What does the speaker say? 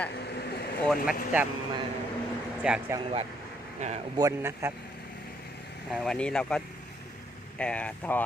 โอนมัดจำมา จากจังหวัด อุบลนะครับ วันนี้เราก็ ถอ